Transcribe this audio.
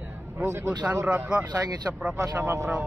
Bungkusan rokok, saya ngisep rokok sama.